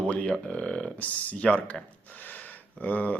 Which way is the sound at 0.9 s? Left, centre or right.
Left.